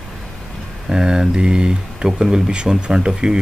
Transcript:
And the token will be shown in front of you.